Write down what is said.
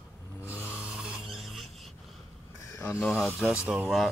I know how Justo rock.